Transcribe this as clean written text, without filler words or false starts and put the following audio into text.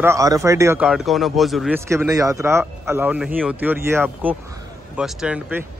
RFID card का होना बहुत ज़रूरी है, इसके बिना यात्रा अलाउ नहीं होती। और ये आपको बस स्टैंड पे।